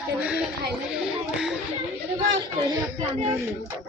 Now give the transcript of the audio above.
खायला.